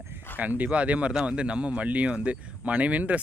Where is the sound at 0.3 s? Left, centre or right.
Right.